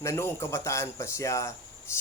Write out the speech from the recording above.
Na noong kabataan pa siya,